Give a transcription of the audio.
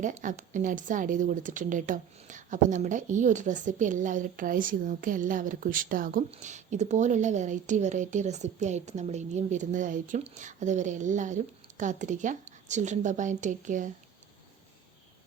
Nuts add ചെയ്ത് കൊടുത്തിട്ടുണ്ട് കേട്ടോ. അപ്പോൾ നമ്മുടെ ഈ ഒരു റെസിപ്പി എല്ലാവരും ട്രൈ ചെയ്ത് നോക്കുക, എല്ലാവർക്കും ഇഷ്ടമാകും. ഇതുപോലുള്ള variety variety recipe ആയിട്ട് നമ്മൾ ഇനിയും വരുന്നതായിരിക്കും. അതുവരെ എല്ലാവരും കാത്തിരിക്കുക. Children, bye bye, take care.